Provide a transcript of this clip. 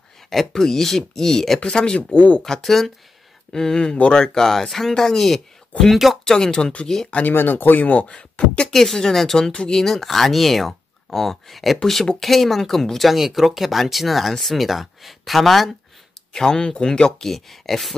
F-22, F-35 같은 뭐랄까 상당히 공격적인 전투기 아니면은 거의 뭐 폭격기 수준의 전투기는 아니에요. F-15K만큼 무장이 그렇게 많지는 않습니다. 다만 경공격기 F.